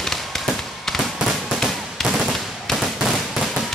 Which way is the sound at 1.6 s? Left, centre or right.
Centre.